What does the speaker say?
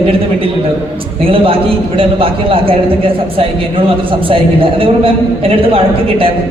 എന്റെ അടുത്ത് മിണ്ടില്ലല്ലോ, നിങ്ങൾ ബാക്കി ഇവിടെ ബാക്കിയുള്ള ആൾക്കാരുടെ അടുത്തൊക്കെ സംസാരിക്കുക, എന്നോട് മാത്രം സംസാരിക്കില്ല എന്നൊക്കെ മാം എന്റെ അടുത്ത് വഴക്ക് കിട്ടായിരുന്നു.